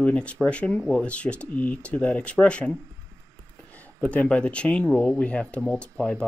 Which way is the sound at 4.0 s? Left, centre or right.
Centre.